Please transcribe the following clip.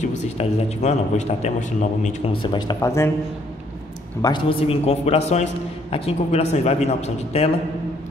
De você estar desativando, vou estar até mostrando novamente como você vai estar fazendo. Basta você vir em configurações, aqui em configurações vai vir na opção de tela.